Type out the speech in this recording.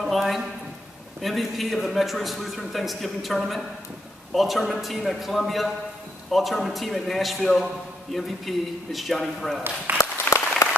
Line, MVP of the Metro East Lutheran Thanksgiving Tournament, all-tournament team at Columbia, all-tournament team at Nashville, the MVP is Johnny Proud.